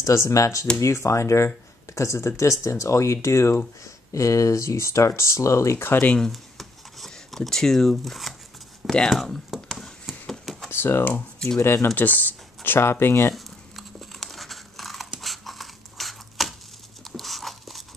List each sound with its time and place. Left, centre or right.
0.0 s speech: left
5.8 s speech: left
6.1 s speech: centre
9.1 s a sound: centre
10.7 s speech: left
11.9 s speech: left
13.3 s crumpling: centre
15.1 s a sound: centre